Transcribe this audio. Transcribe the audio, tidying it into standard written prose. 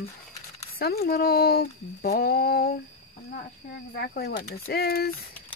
Some little ball. I'm not sure exactly what this is.